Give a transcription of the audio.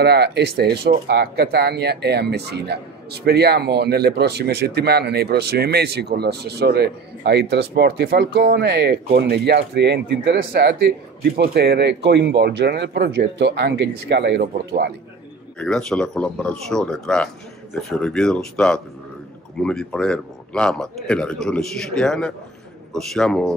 Sarà esteso a Catania e a Messina. Speriamo nelle prossime settimane, nei prossimi mesi, con l'assessore ai trasporti Falcone e con gli altri enti interessati, di poter coinvolgere nel progetto anche gli scali aeroportuali. E grazie alla collaborazione tra le Ferrovie dello Stato, il Comune di Palermo, l'AMAT e la Regione Siciliana, possiamo